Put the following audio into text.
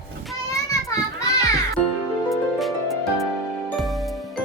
서연아, 봐봐.